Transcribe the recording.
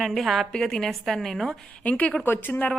అండి, హ్యాపీగా తినేస్తాను నేను. ఇంకా ఇక్కడికి వచ్చిన తర్వాత.